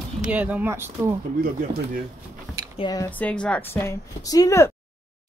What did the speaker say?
Yeah, they'll match the door. We got to get up in here. Yeah, it's the exact same. See, look.